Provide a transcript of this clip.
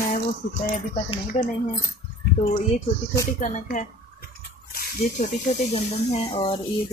है वो सिट्टे अभी तक नहीं बने हैं। तो ये छोटी छोटी कनक है, ये छोटी छोटी गंदम है और ये।